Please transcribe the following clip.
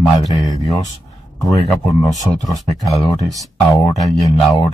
Madre de Dios, ruega por nosotros pecadores, ahora y en la hora.